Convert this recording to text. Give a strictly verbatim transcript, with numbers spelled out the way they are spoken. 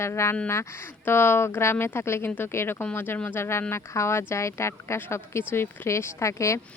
রান্না। তো গ্রামে থাকলে কিন্তু এরকম মজার মজার রান্না খাওয়া যায়, টাটকা সব কিছুই ফ্রেশ থাকে।